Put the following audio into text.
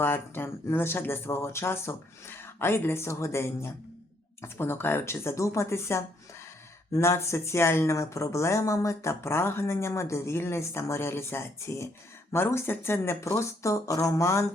Не лише для свого часу, а й для сьогодення, спонукаючи задуматися над соціальними проблемами та прагненнями до вільної самореалізації. "Маруся" – це не просто роман.